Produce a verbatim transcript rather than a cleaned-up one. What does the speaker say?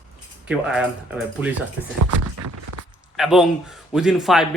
কেউ পুলিশ আসতেছে এবং উইদিন ফাইভ।